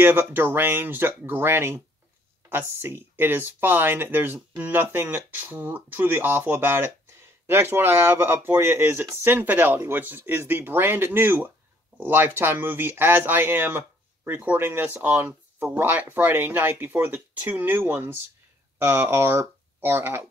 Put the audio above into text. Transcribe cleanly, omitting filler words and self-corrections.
Give Deranged Granny a C. It is fine. There's nothing truly awful about it. The next one I have up for you is Synfidelity, which is the brand new Lifetime movie, as I am recording this on Friday night before the two new ones are out.